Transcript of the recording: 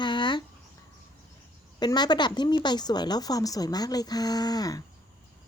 เป็นไม้ประดับที่มีใบสวยแล้วฟอร์มสวยมากเลยค่ะ